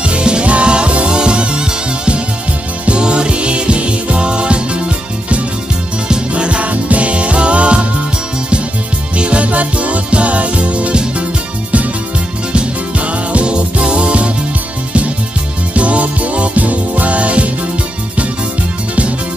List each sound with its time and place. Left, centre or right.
0.0 s music: right
9.1 s music: right
12.5 s music: right
15.7 s music: right